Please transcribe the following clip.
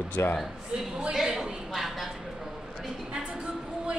Good job. Good boy, Billy. Wow, that's a good roll, everybody. That's a good boy.